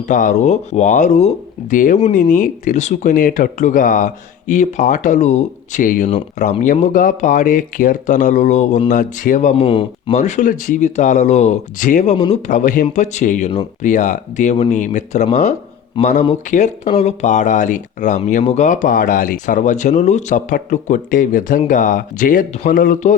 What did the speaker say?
ఉంటారో వారు దేవునిని తెలుసుకునేటట్లుగా ఈ పాటలు చేయును. రమ్యముగా పాడే కీర్తనలలో ఉన్న జీవము మనుషుల జీవితాలలో జీవమును ప్రవహింప చేయును. ప్రియ దేవుని మిత్రమా, మనము కీర్తనలు పాడాలి, రమ్యముగా పాడాలి. సర్వజనులు చప్పట్లు కొట్టే విధంగా జయధ్వనులతో.